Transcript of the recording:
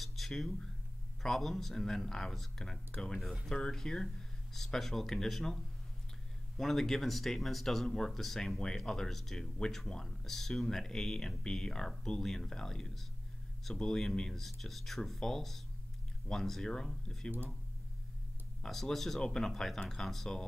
Two problems, and then I was going to go into the third here, special conditional. One of the given statements doesn't work the same way others do. Which one? Assume that A and B are Boolean values. So Boolean means just true, false, 1, 0, if you will. So let's just open a Python console.